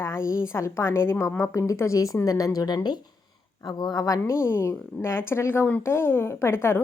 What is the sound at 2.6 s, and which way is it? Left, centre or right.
Speech, left.